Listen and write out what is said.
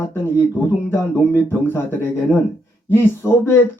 이 노동자 농민 병사들에게는 이 소비에트